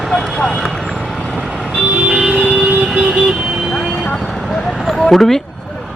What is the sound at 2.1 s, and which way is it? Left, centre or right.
Vehicle, centre.